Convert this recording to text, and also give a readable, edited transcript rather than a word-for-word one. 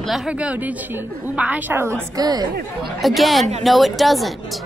Let her go, did she? Ooh, my eyeshadow looks good. Again, no it doesn't.